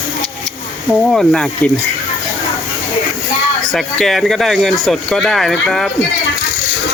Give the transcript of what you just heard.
โอ้ น่ากิน สแกนก็ได้เงินสดก็ได้นะครับ